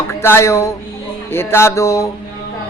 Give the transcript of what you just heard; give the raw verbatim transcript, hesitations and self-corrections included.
ভক্তায় এতাদ।